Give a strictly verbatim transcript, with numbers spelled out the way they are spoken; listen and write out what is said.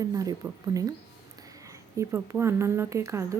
తిన్నారు ఈ పప్పుని. ఈ పప్పు అన్నంలోకే కాదు.